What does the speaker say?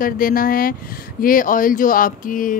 कर देना है। ये ऑयल जो आपकी